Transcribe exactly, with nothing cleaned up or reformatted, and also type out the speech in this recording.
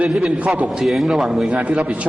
ด็นที่เป็นข้อถกเถียงระหว่างหน่วยงานที่รับผิดชอบ